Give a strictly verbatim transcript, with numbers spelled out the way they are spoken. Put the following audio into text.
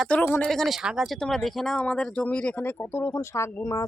এত রকমের এখানে শাক আছে, তোমরা দেখে নাও। আমাদের জমির এখানে কত রকম শাক বোনা।